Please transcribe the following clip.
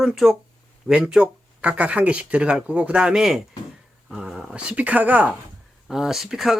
오른쪽 왼쪽 각각 한 개씩 들어갈 거고, 그 다음에 스피커가